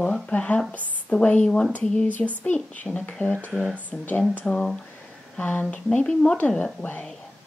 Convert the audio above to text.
Or perhaps the way you want to use your speech in a courteous and gentle and maybe moderate way.